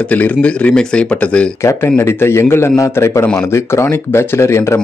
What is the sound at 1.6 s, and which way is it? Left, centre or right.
Speech, left.